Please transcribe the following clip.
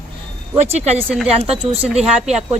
వచ్చి కలిసింది, అంతా చూసింది, హ్యాపీ అక్క.